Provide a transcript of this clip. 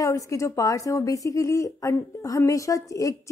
और इसके जो पार्ट्स हैं वो बेसिकली हमेशा एक।